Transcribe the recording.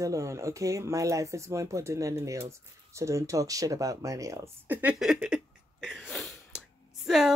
Alone, okay? My life is more important than the nails, so don't talk shit about my nails. So